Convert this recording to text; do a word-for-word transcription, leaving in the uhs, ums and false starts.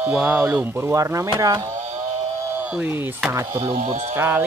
Wow, lumpur warna merah. Wih, sangat berlumpur sekali.